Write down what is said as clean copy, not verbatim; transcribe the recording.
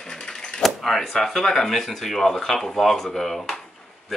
Alright, so I feel like I mentioned to you all a couple vlogs ago that